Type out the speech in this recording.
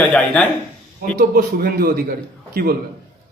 যায় নাই। মন্তব্য শুভেন্দু অধিকারী, কি বলবেন?